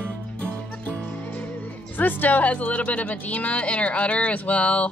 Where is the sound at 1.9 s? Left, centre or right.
Left.